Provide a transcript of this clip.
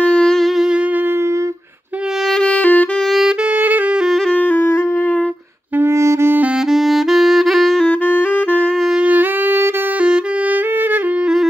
(no speech)